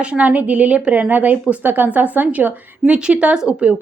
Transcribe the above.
प्रकाशनाने दिलेले प्रेरणादायी पुस्तकांचा संच निश्चितच उपयुक्त.